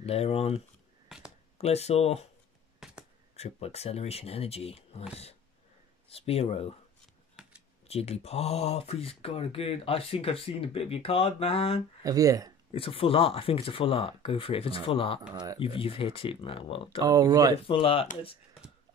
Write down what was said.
Lairon, Gliscor, Triple Acceleration Energy, nice. Spearow, Jigglypuff, he's got a good. I think I've seen a bit of your card, man. Have you? It's a full art. I think it's a full art. Go for it. If it's a full art, you've hit it, man. Well done. Oh, right. Full art. Let's...